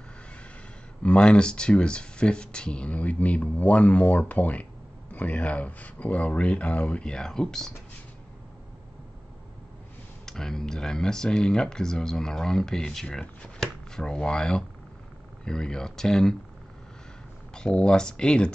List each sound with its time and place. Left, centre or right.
1.0 s speech: centre
10.2 s speech: centre
17.6 s speech: centre